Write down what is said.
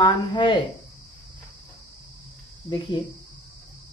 है। देखिए।